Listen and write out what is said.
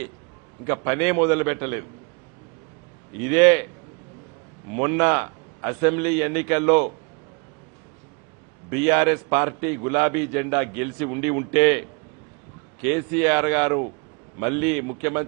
ఇంకా పనే మొదలు పెట్టలేదు. ఇదే మొన్న అసెంబ్లీ ఎన్నికల్లో బీఆర్ఎస్ పార్టీ గులాబీ జెండా గెలిచి ఉండి ఉంటే కేసీఆర్ గారు మళ్ళీ ముఖ్యమంత్రి.